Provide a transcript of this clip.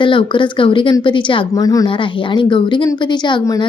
तर लवकरच गौरी गणपतीचे आगमन होणार आहे आणि गौरी गणपतीच्या आगमना.